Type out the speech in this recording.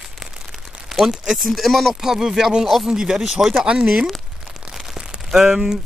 Und es sind immer noch ein paar Bewerbungen offen, die werde ich heute annehmen.